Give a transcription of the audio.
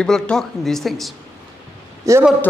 People are talking these things. Ever.